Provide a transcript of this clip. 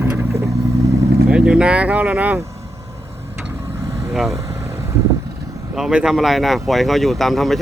อยู่นาเขาแล้วเนาะ เราไม่ทำอะไรนะ ปล่อยเขาอยู่ตามธรรมชาติ